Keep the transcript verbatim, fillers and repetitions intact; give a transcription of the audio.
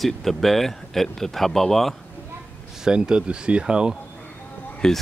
Visit the bear at the Tabawa Center to see how he's.